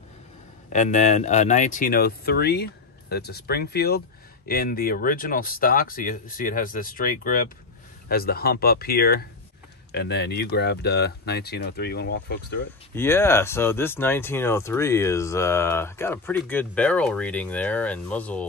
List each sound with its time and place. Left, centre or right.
0.7 s speech: left
12.9 s speech: centre